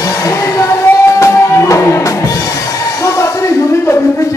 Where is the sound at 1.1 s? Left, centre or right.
Left.